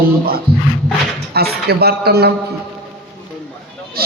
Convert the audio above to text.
সোমবার। আজকে বারটার নাম কি?